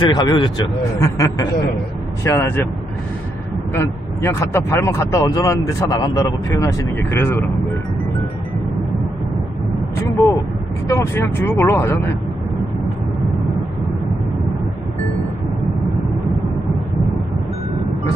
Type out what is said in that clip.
가벼워졌죠? 네, 희한하네. 희한하죠? 그러니까 그냥 갖다 발만 갖다 얹어놨는데 차 나간다라고 표현하시는 게 그래서 그러는 거예요. 지금 뭐 킥다운 없이 그냥 쭉 올라가잖아요.